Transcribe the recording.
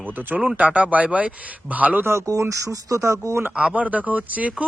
তো চলুন, tata, bye bye, ভালো থাকুন, সুস্থ থাকুন, আবার দেখা হচ্ছে খুব।